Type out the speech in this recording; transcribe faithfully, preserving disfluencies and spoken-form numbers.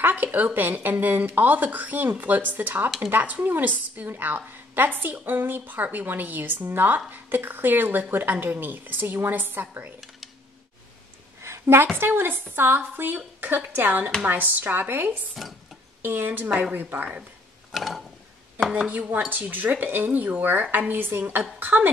Crack it open and then all the cream floats to the top, and that's when you want to spoon out. That's the only part we want to use, not the clear liquid underneath. So you want to separate. Next, I want to softly cook down my strawberries and my rhubarb. And then you want to drip in your, I'm using a combination.